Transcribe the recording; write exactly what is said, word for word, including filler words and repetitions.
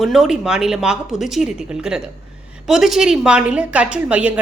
முன்னோடி மாநிலமாக புதுச்சேரி திகழ்கிறது. புதுச்சேரி மாநில கற்றல் மையங்கள்.